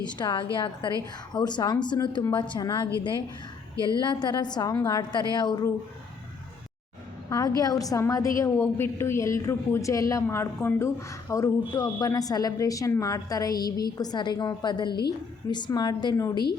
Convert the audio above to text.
ಇಷ್ಟ ಆಗೇ ಆಗ್ತಾರೆ. ಅವ್ರ ಸಾಂಗ್ಸೂ ತುಂಬ ಚೆನ್ನಾಗಿದೆ. ಎಲ್ಲ ಥರ ಸಾಂಗ್ ಹಾಡ್ತಾರೆ ಅವರು. ಹಾಗೆ ಅವ್ರ ಸಮಾಧಿಗೆ ಹೋಗ್ಬಿಟ್ಟು ಎಲ್ಲರೂ ಪೂಜೆ ಎಲ್ಲ ಮಾಡಿಕೊಂಡು ಅವರು ಹುಟ್ಟುಹಬ್ಬನ ಸೆಲೆಬ್ರೇಷನ್ ಮಾಡ್ತಾರೆ. ಈ ವೀಕು ಸರಿಗಮಪದಲ್ಲಿ ಮಿಸ್ ಮಾಡದೆ ನೋಡಿ.